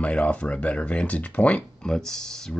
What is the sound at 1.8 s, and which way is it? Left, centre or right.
Speech, centre.